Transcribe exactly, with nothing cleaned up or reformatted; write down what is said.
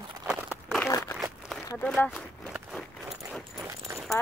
Ito. Madulas.